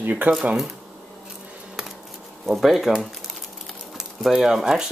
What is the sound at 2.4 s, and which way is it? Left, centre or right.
Speech, centre.